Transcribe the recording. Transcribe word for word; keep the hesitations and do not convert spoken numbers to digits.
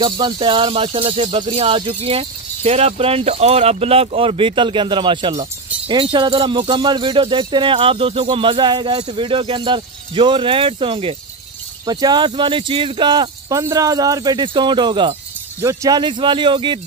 गब्बन तैयार माशाल्लाह से बकरियां आ चुकी हैं, शेरा प्रिंट और अबलक और बीतल के अंदर माशाल्लाह। इंशाअल्लाह ताला मुकम्मल वीडियो देखते रहें, आप दोस्तों को मज़ा आएगा। इस वीडियो के अंदर जो रेट्स होंगे, पचास वाली चीज़ का पंद्रह हज़ार रुपये डिस्काउंट होगा, जो चालीस वाली होगी।